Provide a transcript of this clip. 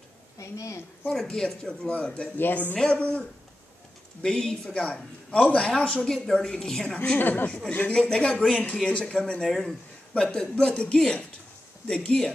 Amen. What a gift of love that will never be forgotten. Oh, the house will get dirty again, I'm sure. They got grandkids that come in there, but the gift.